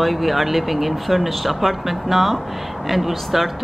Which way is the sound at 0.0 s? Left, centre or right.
Centre.